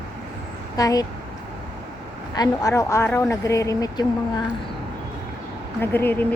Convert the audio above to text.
Kahit ano, araw-araw nagre-remit yung mga nagre-remit.